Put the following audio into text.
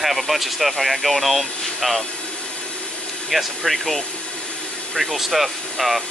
Have a bunch of stuff I got going on. Got some pretty cool stuff.